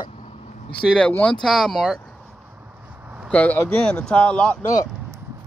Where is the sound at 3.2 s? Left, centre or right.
Centre.